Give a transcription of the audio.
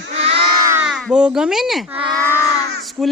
બહુ ગમે ને? સ્કૂલ.